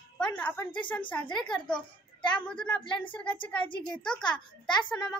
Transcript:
पण आपण जे सण साजरे करतो त्यामधून आपल्या निसर्गाची काळजी घेतो का? त्या सणामागचं.